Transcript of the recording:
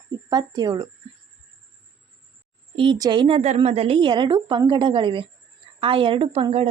27. ಈ ಜೈನ ಧರ್ಮದಲ್ಲಿ ಎರಡು ಪಂಗಡಗಳಿವೆ. ಆ ಎರಡು ಪಂಗಡ.